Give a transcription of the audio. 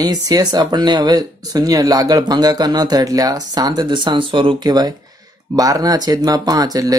અહીં શેષ આપણને હવે શૂન્ય, એટલે આગળ ભાગાકાર ન થાય, એટલે આ શાંત દશાંશ સ્વરૂપ કહેવાય. 12ના છેદમાં 5 એટલે.